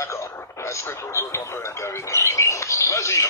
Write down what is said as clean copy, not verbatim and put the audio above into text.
D'accord. Est-ce que d'autres peuvent intervenir? Vas-y.